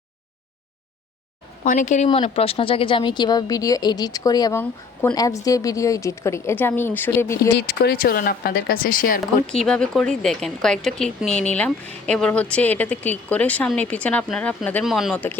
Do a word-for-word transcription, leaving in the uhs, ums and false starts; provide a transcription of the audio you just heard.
অনেকেরই মনে প্রশ্ন জাগে যে আমি কীভাবে ভিডিও এডিট করি এবং কোন অ্যাপস দিয়ে ভিডিও এডিট করি। এই যে আমি ইনশটে ভিডিও এডিট করি, চলুন আপনাদের কাছে শেয়ার করি কিভাবে করি দেখেন। কয়েকটা ক্লিপ নিয়ে নিলাম, এবার হচ্ছে এটাতে ক্লিক করে সামনে পিছনে আপনারা আপনাদের মন মতো।